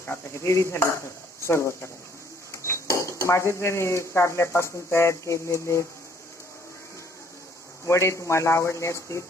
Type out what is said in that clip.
आता हे रेडी झाले तर सर्व करायला. माझे जर हे कारल्यापासून तयार केलेले वडे तुम्हाला आवडले असतील.